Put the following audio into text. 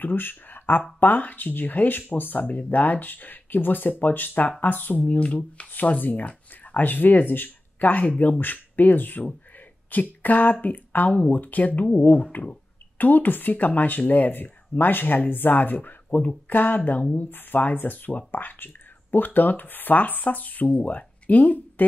A parte de responsabilidades que você pode estar assumindo sozinha. Às vezes, carregamos peso que cabe a um outro, que é do outro. Tudo fica mais leve, mais realizável quando cada um faz a sua parte. Portanto, faça a sua.